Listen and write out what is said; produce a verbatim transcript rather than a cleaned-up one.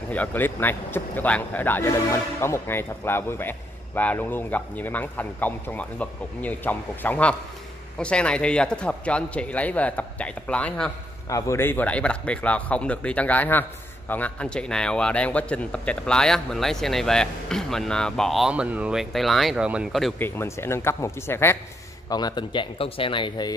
Theo dõi clip này, chúc cho toàn thể đại gia đình mình có một ngày thật là vui vẻ và luôn luôn gặp nhiều may mắn, thành công trong mọi lĩnh vực cũng như trong cuộc sống ha. Con xe này thì thích hợp cho anh chị lấy về tập chạy tập lái ha, à, vừa đi vừa đẩy và đặc biệt là không được đi tán gái ha. Còn anh chị nào đang quá trình tập chạy tập lái á, mình lấy xe này về mình bỏ mình luyện tay lái rồi mình có điều kiện mình sẽ nâng cấp một chiếc xe khác. Còn tình trạng con xe này thì